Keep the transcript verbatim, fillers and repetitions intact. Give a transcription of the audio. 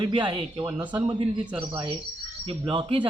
चरबी आहे किंवा नसांमधील जी चरब आहे, जे ब्लॉकेज.